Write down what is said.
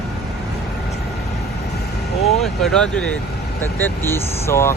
โอ้ย ข้อยนอนอยู่นี่ตั้งแต่ตี 2